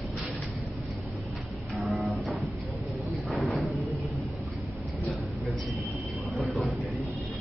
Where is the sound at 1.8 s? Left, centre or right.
Centre.